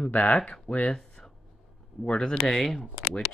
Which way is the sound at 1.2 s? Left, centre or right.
Left.